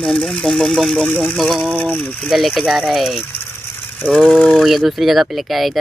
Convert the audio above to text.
बम बम बम बम बम बम बम, किधर लेके जा रहा है? ओ ये दूसरी जगह पे लेके आया इधर।